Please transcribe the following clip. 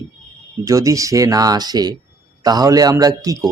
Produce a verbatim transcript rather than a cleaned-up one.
যদি সে না আসে, তাহলে আমরা কী করব?